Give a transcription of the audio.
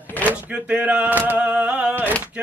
इश्क तेरा।